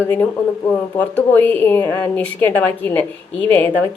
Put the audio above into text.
ഒന്ന് പുറത്തു പോയി അന്വേഷിക്കേണ്ട വക്കീലിനെ. ഈ വേദ.